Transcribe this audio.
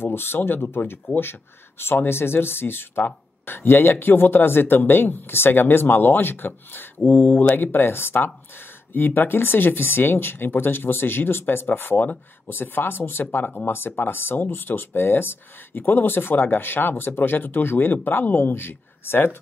Evolução de adutor de coxa só nesse exercício, tá? E aí aqui eu vou trazer também, que segue a mesma lógica, o leg press, tá? E para que ele seja eficiente, é importante que você gire os pés para fora, você faça uma separação dos teus pés, e quando você for agachar, você projeta o teu joelho para longe, certo?